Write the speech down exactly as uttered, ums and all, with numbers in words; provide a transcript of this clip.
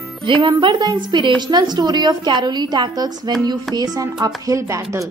Remember the inspirational story of Károly Takács when you face an uphill battle.